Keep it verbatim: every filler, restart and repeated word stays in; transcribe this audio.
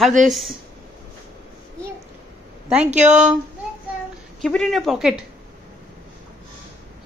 Have this. You. Thank you. Welcome. Keep it in your pocket.